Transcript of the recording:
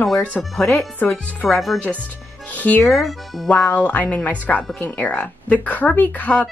Know where to put it, so it's forever just here while I'm in my scrapbooking era. The Kirby cup